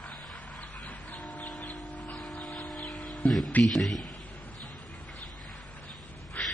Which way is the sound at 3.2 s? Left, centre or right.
Left.